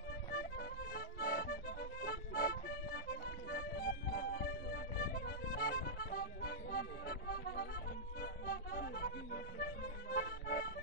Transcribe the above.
(no speech)